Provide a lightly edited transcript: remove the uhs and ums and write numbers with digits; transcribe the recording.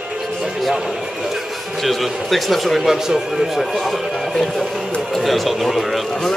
Cheers, man. Take a snapshot of him by himself for the website. I was holding the wrong way around.